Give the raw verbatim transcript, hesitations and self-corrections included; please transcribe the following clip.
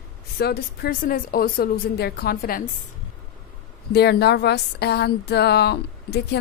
So this person is also losing their confidence. They are nervous and uh, they can.